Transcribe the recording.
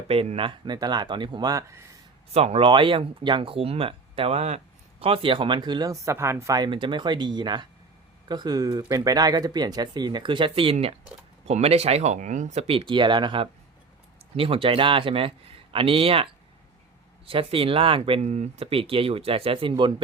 เป็นนะ ในตลาดตอนนี้ผมว่า 200ยังคุ้มอ่ะ แต่ว่าข้อเสียของมันคือเรื่องสะพานไฟมันจะไม่ค่อยดีนะ ก็คือเป็นไปได้ก็จะเปลี่ยนแชสซีเนี่ย คือแชสซีเนี่ย ผมไม่ได้ใช้ของสปีดเกียร์แล้วนะครับ นี่ของใจด้าใช่ไหม อันนี้แชสซีล่างเป็นสปีดเกียร์อยู่แต่แชสซีบน